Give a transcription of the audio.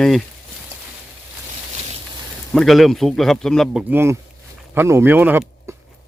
มันก็เริ่มสุกแล้วครับสำหรับบักม่วง พันธุ์โอเมียวนะครับ